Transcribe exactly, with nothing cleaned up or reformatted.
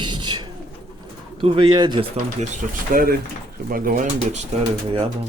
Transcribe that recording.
Tu wyjedzie stąd jeszcze cztery, chyba gołębie cztery wyjadą.